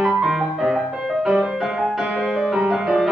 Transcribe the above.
(no speech)